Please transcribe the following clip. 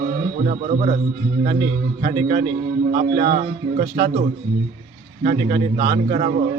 होण्याबरोबरच त्यांनी त्या ठिकाणी आपल्या कष्टातून त्या ठिकाणी दान करावं.